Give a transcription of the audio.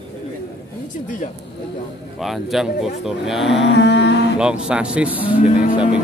Panjang posturnya, long sasis ini sapi.